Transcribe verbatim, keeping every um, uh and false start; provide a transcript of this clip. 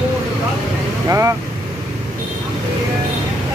Đó.